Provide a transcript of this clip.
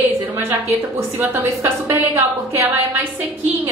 uma jaqueta por cima também fica super legal, porque ela é mais sequinha.